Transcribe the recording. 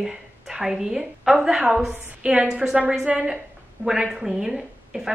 Tidy of the house. And for some reason, when I clean, if I